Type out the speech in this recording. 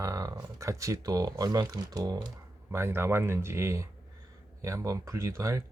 같이 또 얼만큼 또 많이 남았는지 한번 분리도 할.